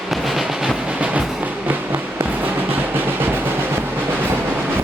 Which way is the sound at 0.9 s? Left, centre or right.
Right.